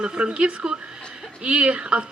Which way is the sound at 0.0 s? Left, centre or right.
Right.